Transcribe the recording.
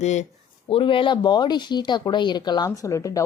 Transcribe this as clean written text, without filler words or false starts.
ஒருவேளை பாடி ஹீட்டாக கூட இருக்கலாம்னு சொல்லிட்டு.